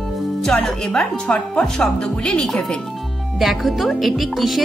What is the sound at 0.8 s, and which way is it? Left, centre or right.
Speech, centre.